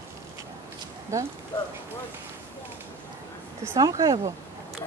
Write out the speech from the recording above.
Да? Ты сам खाएबो?